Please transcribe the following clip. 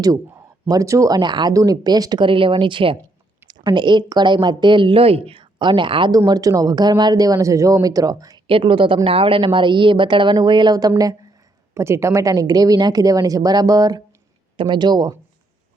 બીજું મરચું અને આદુની પેસ્ટ કરી લેવાની છે અને એક કડાઈમાં તેલ લઈ અને આદુ મરચુંનો વઘાર મારી દેવાનો છે. જો મિત્રો, એટલું તો તમને આવડે ને, મારે એ બતાડવાનું હોય લાવ તમને. પછી ટમેટાની ગ્રેવી નાખી દેવાની છે, બરાબર. તમે જુઓ.